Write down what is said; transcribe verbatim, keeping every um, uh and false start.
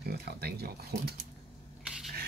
佢個頭頂住我個度。